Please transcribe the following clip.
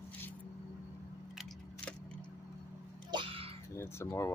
You need some more.